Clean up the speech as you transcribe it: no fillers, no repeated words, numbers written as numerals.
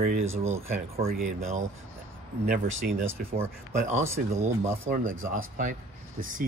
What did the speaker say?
It is a little kind of corrugated metal. Never seen this before, but honestly, the little muffler and the exhaust pipe, to see.